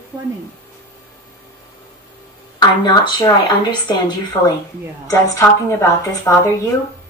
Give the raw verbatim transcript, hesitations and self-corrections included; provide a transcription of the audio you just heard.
Funny. I'm not sure I understand you fully. Yeah. Does talking about this bother you?